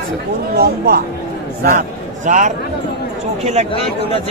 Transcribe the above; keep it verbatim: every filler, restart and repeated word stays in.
গরু লম্বা, যার যার চোখে লাগবে ওটা।